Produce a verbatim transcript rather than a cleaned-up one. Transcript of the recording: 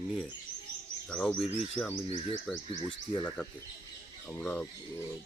নিয়ে তারাও বেরিয়েছে। আমি নিজে কয়েকটি বস্তি এলাকাতে আমরা।